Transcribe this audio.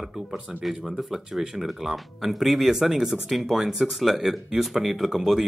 2% வந்து ஃப்ளக்சுவேஷன் இருக்கலாம். அண்ட் ப்ரீவியஸாக நீங்கள் 16.6ல யூஸ் பண்ணிட்டு இருக்கும்போது.